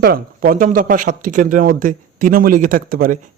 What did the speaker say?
সুতরাং পঞ্চম দফার 7টি কেন্দ্রের মধ্যে তৃণমূল এগিয়ে থাকতে পারে।